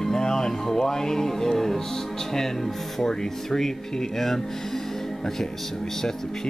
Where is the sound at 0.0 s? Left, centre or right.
Centre.